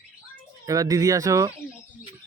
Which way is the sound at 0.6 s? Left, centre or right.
Right.